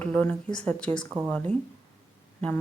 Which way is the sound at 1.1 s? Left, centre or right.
Right.